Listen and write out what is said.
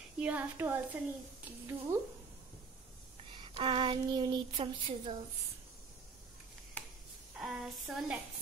You have to also need glue and you need some scissors. So let's